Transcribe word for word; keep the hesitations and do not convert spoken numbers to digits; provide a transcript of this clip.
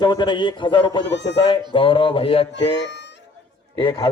वतीनं एक हजार रुपयाचे बक्षीस आहे. गौरव भैयांचे एक हजार.